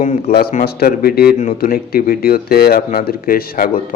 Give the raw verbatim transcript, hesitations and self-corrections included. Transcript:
Glass master বিডির নতুন একটি ভিডিওতে আপনাদেরকে স্বাগত।